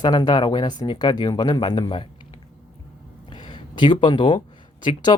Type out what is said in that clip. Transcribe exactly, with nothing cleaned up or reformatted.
합산한다 라고 해놨으니까 니은번은 맞는 말. 디귿번도 직접.